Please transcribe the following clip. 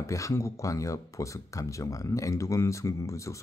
앞에 한국광협 보석감정원 앵두금 성분분석.